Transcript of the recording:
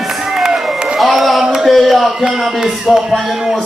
All on with the cannabis cup and you know.